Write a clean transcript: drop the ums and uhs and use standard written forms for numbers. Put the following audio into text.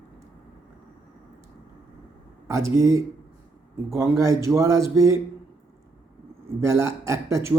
আজকে গঙ্গায় জোয়ার আসবে বেলা 1টা।